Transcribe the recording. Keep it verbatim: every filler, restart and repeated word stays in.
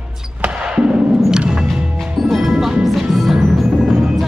Four, five, six, seven.